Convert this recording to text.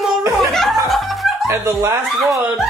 And the last one.